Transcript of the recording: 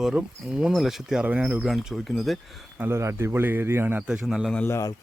വെറും 3,60,000 രൂപയാണ് ചോദിക്കുന്നത്. നല്ലൊരു അടിപൊളി ഏരിയയാണ്. അത്യാവശ്യം നല്ല നല്ല.